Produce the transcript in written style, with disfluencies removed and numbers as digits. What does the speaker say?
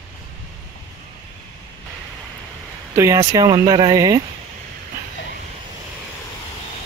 तो यहाँ से हम अंदर आए हैं।